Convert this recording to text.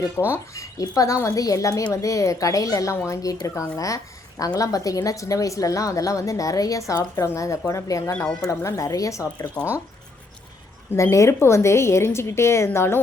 இருக்கும். இப்போ தான் வந்து எல்லாமே வந்து கடையிலெல்லாம் வாங்கிட்டு இருக்காங்க. நாங்கள்லாம் பார்த்திங்கன்னா சின்ன வயசுலலாம் அதெல்லாம் வந்து நிறைய சாப்பிட்றோங்க. இந்த கோணப்புளியங்காய் நவப்பழம்லாம் நிறைய சாப்பிட்ருக்கோம். இந்த நெருப்பு வந்து எரிஞ்சிக்கிட்டே இருந்தாலும்.